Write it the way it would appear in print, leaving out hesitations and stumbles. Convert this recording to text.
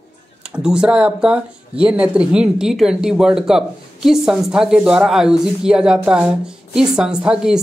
दूसरा है आपका, ये नेत्रहीन T20 world cup किस संस्था के द्वारा आयोजित किया जाता है? इस संस्था की